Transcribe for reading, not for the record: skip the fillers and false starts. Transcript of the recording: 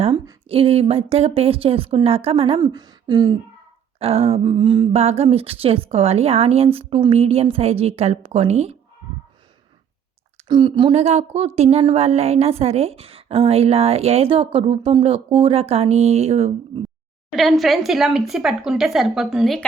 ఇది మెత్తగా పేస్ట్ చేసుకున్నాక మనం బాగా మిక్స్ చేసుకోవాలి. Onions 2 medium size కలుపుకొని, మునగాకు తినని వాళ్ళైనా సరే ఇలా ఏదో ఒక రూపంలో కూర కానీ. చూడండి ఫ్రెండ్స్, ఇలా మిక్సీ పట్టుకుంటే సరిపోతుంది.